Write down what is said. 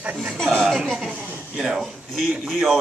You know, he always.